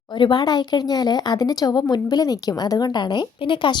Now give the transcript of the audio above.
ഒരുപാടായി കഴിഞ്ഞാൽ അതിന്റെ ചൊവ്വ മുൻപിൽ നിൽക്കും, അതുകൊണ്ടാണേ. പിന്നെ.